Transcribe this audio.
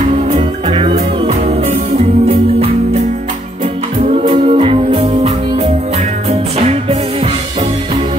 Today.